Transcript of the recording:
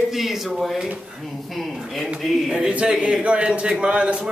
These away. Indeed. If you go ahead and take mine, this one.